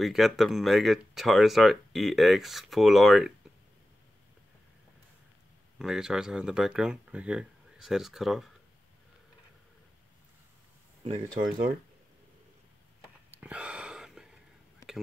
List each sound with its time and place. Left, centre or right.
0.0 s speech: centre
5.8 s speech: centre
11.1 s speech: right
13.3 s a sound: centre